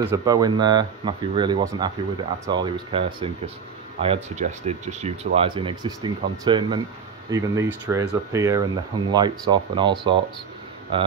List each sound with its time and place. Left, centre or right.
0.0 s speech: centre